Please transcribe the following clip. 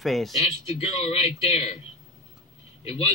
Face. That's the girl right there. It was.